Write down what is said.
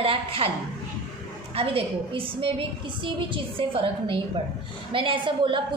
खाली। अभी देखो, इसमें भी किसी भी चीज़ से फ़र्क नहीं पड़ा। मैंने ऐसा बोला।